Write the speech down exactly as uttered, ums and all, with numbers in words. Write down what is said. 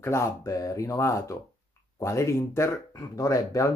Club rinomato quale l'Inter dovrebbe